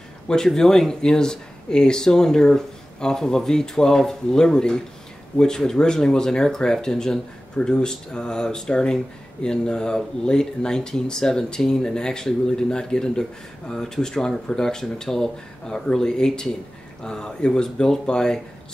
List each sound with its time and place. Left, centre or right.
0.3 s speech: centre